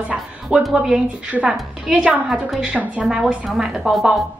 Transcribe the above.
起来，我也不和别人一起吃饭，因为这样的话就可以省钱买我想买的包包。